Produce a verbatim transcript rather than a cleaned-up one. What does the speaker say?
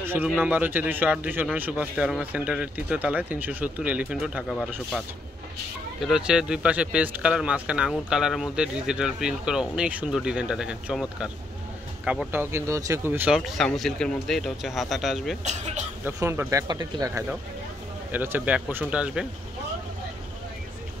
Showroom number হচ্ছে দুইশো আট, দুইশো নয়, সুভাষ তেরোমা সেন্টারের তৃতীয় তলায়, তিনশো সত্তর এলিফেন্ট রোড, ঢাকা বারোশো পাঁচ। এটা হচ্ছে দুই পাশে পেস্ট কালার, মাঝখানে আঙুর কালারের মধ্যে ডিজিটাল প্রিন্ট করা অনেক সুন্দর ডিজাইনটা দেখেন, চমৎকার। কাপড়টাও কিন্তু হচ্ছে খুবই সফট সামু সিল্কের মধ্যে। এটা হচ্ছে হাতাটা আসবে, এটা front part, back part একটু দেখায় দাও। এটা হচ্ছে ব্যাক পোর্শনটা আসবে।